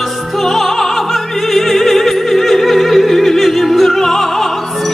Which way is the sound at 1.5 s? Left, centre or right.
Centre.